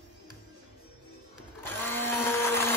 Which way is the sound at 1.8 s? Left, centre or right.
Centre.